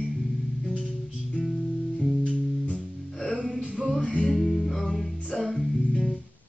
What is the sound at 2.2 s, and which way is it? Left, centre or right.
Music, left.